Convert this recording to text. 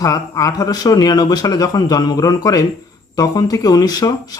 অর্থাৎ 1899 সালে যখন জন্মগ্রহণ করেন তখন থেকে 1900।